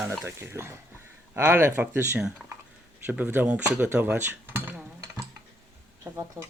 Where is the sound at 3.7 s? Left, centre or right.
Right.